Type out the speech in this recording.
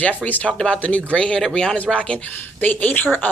Jeffries talked about the new gray hair that Rihanna's rocking. They ate her up.